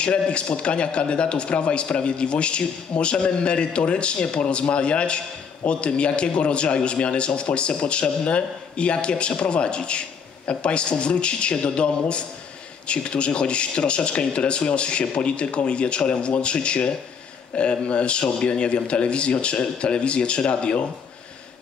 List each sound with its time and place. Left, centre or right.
0.0 s a man's voice: left